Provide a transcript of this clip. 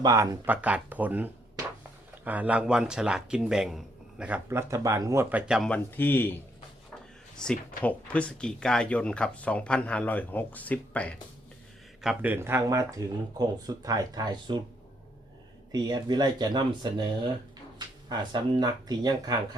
บาลประกาศผล รางวัลฉลากกินแบ่งนะครับ รัฐบาลงวดประจำวันที่ 16 พฤศจิกายนครับ 2568 ครับเดินทางมาถึงโค้งสุดท้ายท้ายสุด ที่แอดวิไลจะนำเสนอ สำนักที่ยังค้าง